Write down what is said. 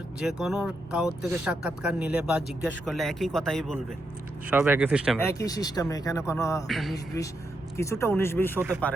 যে কোনো কারোর থেকে সাক্ষাৎকার নিলে বা জিজ্ঞেস করলে একই কথাই বলবে। সব একই সিস্টেম। একই সিস্টেমে, এখানে কোনো 19-20, কিছুটা 19-20 হতে পারে।